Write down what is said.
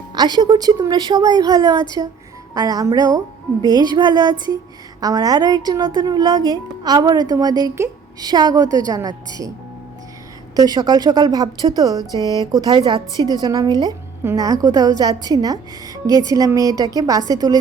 আশা করছি তোমরা সবাই ভালো আছো আর আমরাও বেশ ভালো আছি। আমার আরও একটি নতুন ব্লগে আবারও তোমাদেরকে স্বাগত জানাচ্ছি। তো সকাল সকাল ভাবছো তো যে কোথায় যাচ্ছি দুজনা মিলে? না, কোথাও যাচ্ছি না, গেছিলাম মেয়েটাকে বাসে তুলে।